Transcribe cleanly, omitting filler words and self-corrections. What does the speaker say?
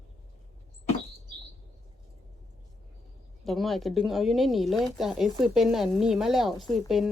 ดอกน้อยก็ดึงเอาอยู่ในนี่เลยจ้ะเอซื้อเป็นอันนี้มาแล้วซื้อเป็น